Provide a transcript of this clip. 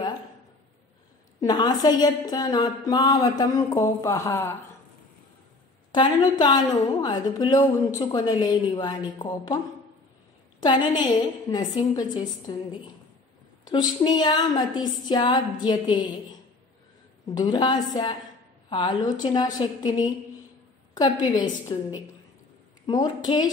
నాశయత్నాత్మావతం కోపః. తనను తాను అదుపులో ఉంచుకొనలేని వాని కోపం తననే నశింపచేస్తుంది. తృష్ణియా మతిస్యాద్యతే. దురాశ ఆలోచనా శక్తిని కప్పివేస్తుంది. మూర్ఖే.